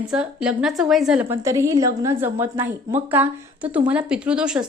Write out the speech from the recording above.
लग्नाचं वय झालं पण तरीही लग्न जमत नाही, मग का? तर तुम्हाला पितृदोष असतो.